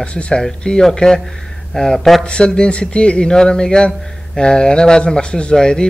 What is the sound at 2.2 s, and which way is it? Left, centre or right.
A man's voice, centre.